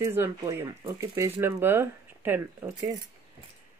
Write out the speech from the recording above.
Is one poem. Okay, page number 10. Okay.